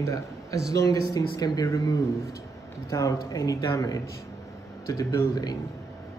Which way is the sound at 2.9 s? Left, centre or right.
Centre.